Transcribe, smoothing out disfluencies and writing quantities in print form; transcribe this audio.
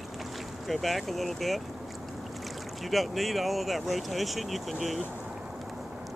Go back a little bit. If you don't need all of that rotation, you can do